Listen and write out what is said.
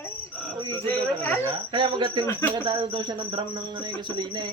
Uy, daw talaga siya. Kaya maganda daw siya ng drum ng ano, yung gasolina eh.